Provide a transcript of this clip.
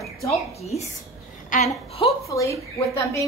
Adult geese, and hopefully with them being